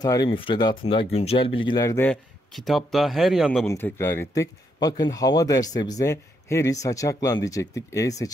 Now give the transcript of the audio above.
Tarih müfredatında, güncel bilgilerde, kitapta her yanda bunu tekrar ettik. Bakın hava derse bize Harry Saçaklan diyecektik. E.